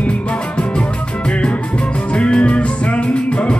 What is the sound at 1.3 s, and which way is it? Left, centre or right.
Music, left.